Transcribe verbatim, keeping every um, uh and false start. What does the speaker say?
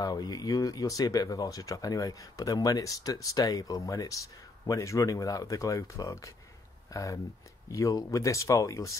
You, you, you'll see a bit of a voltage drop anyway. But then when it's st stable and when it's when it's running without the glow plug, um, you'll with this fault you'll see.